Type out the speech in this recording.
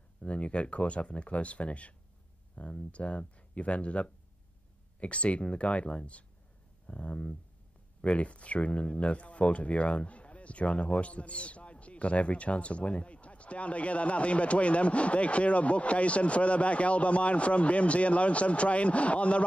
And then you get caught up in a close finish, and you've ended up exceeding the guidelines, really through no fault of your own, but you're on a horse that's got every chance of winning. Down together, nothing between them. They're clear of Bookcase and further back Albamine from Bimsey and Lonesome Train on the